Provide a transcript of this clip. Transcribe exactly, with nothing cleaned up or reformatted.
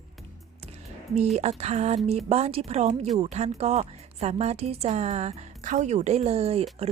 มีอาคารมีบ้านที่พร้อมอยู่ท่านก็สามารถที่จะเข้าอยู่ได้เลย